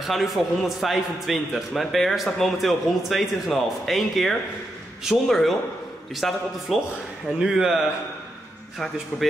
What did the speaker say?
We gaan nu voor 125. Mijn PR staat momenteel op 122,5. Eén keer, zonder hulp. Die staat ook op de vlog. En nu ga ik dus proberen.